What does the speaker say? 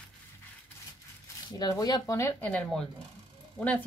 Y las voy a poner en el molde, una encima.